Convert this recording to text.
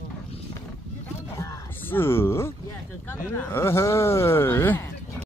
쓱. 어허.